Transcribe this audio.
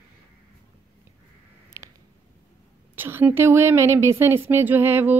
छानते हुए मैंने बेसन इसमें जो है वो